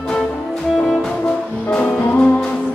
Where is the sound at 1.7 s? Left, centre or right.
Left.